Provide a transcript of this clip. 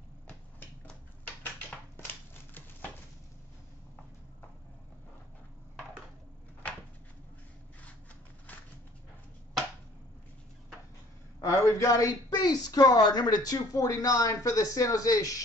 All right, we've got a base card, number to 249 for the San Jose